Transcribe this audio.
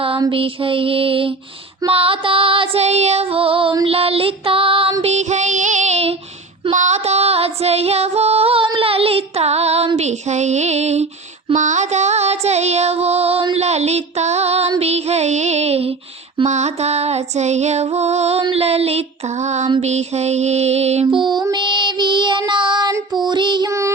லலிதாம்பிகையே. மாதா ஜெய ஓம் லலிதாம்பிகையே. மாதா ஜெய ஓம் லலிதாம்பிகையே. மாதா ஜெய ஓம் லலிதாம்பிகையே. மாதா ஜெய ஓம் லலிதாம்பிகையே. பூமேவிய நான் புரியும்.